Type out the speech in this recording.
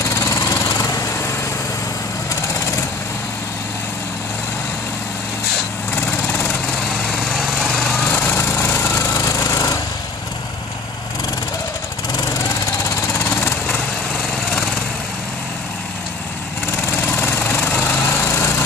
(no speech)